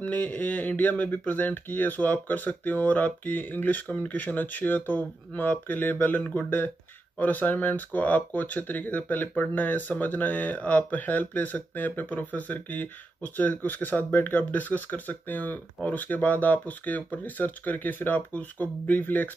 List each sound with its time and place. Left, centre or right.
0.0 s speech: left